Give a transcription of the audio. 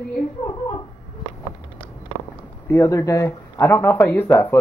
The other day. I don't know if I used that.